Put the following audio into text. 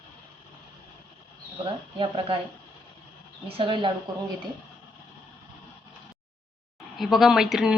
बघा, या प्रकारे मी सगळे लाडू करून घेते. हे बघा मैत्रिणी.